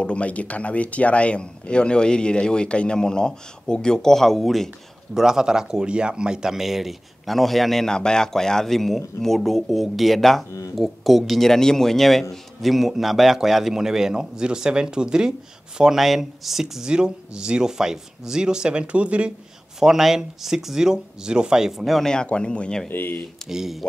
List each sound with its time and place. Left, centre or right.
0.0 s speech: left; by 4.6 s centre
5.1 s speech: centre
7.9 s a man's voice: centre
15.8 s speech: centre
16.9 s speech: centre
19.8 s speech: centre
22.0 s speech: centre
22.8 s speech: left
23.5 s speech: centre